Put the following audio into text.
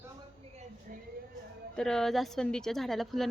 तर जास्वंदीच्या झाडाला फुलं.